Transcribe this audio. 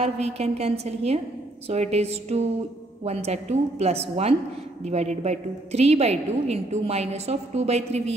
We can cancel here. So it is 2 1 2 plus 1 divided by 2, 3 by 2 into minus of 2 by 3. We